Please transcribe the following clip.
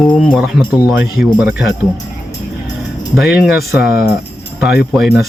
Warahmatullahi wabarakatuh. Dahil nga sa tayo po ay nasa